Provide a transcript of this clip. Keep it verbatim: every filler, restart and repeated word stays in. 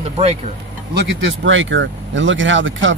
The breaker. Look at this breaker and look at how the cover.